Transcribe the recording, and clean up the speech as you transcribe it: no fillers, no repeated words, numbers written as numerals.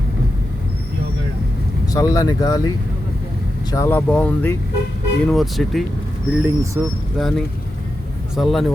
చల్లని గాలి, చాలా బాగుంది. యూనివర్సిటీ బిల్డింగ్స్ కానీ చల్లని.